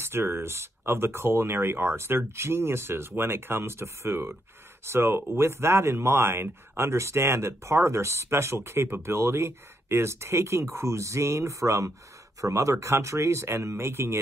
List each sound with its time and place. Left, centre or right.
0.0 s speech: right